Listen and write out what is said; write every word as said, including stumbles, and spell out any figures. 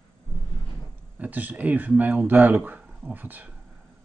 Het is even mij onduidelijk of het.